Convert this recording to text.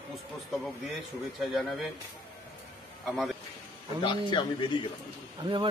পুষ্পস্তবক দিয়ে শুভেচ্ছা জানাবেন আমাদের। ডাকছে, আমি বেরিয়ে গেলাম। আমি আমার।